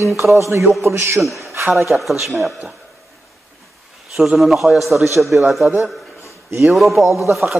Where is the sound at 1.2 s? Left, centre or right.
Centre.